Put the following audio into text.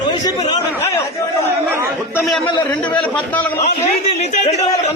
YCP రావడం ఖాయం. ఉత్తమ ఎమ్మెల్యే 2014 నుంచి నీతి నిజాయితీగా.